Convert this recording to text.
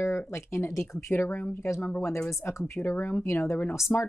Like in the computer room. You guys remember when there was a computer room? You know, there were no smartphones.